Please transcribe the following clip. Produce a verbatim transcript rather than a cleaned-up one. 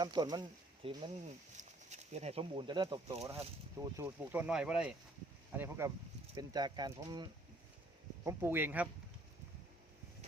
ลำต้นมันที่มัน เฮ็ดให้สมบูรณ์เจะเริ่มเติบโตนะครับสูตรสูตรปลูกต้นน้อยบ่ได้ อันนี้ผมก็เป็นจากการผม ผมปลูกเองครับ